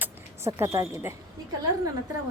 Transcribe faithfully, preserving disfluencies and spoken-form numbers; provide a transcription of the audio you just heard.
ಸಖತ್ತಾಗಿದೆ. ಈ ಕಲರ್ ನನ್ನ ಹತ್ರ.